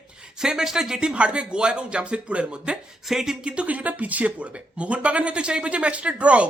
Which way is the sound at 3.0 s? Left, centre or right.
Centre.